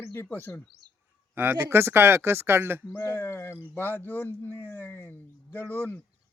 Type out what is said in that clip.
पासून. ते कसं काढलं? भाजून, दळून.